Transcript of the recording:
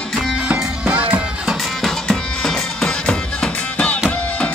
(no speech)